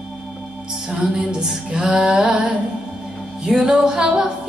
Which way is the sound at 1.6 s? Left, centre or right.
Right.